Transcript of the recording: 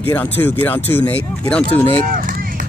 Get on two, get on two, Nate. Get on two, Nate.